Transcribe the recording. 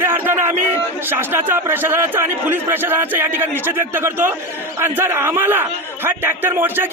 अर्थानं आम्ही शासनाचा, प्रशासनाचा आणि पोलीस प्रशासनाचा या ठिकाणी निषेध व्यक्त करतो. आणि जर आम्हाला हा ट्रॅक्टर मोर्चा.